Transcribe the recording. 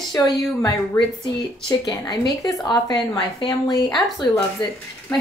Show you my Ritzy chicken. I make this often. My family absolutely loves it. My